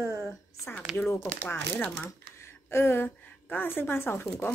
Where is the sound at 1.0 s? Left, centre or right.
Left.